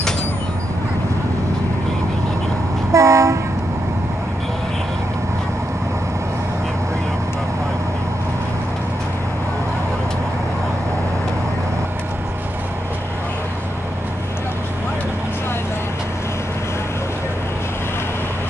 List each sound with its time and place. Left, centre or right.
2.9 s train: right